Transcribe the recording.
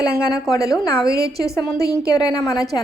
తెలంగాణ కోడలు. నా వీడియో చూసే ముందు ఇంకెవరైనా మన ఛానల్